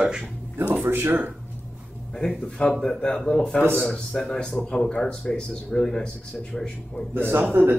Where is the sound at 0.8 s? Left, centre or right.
Right.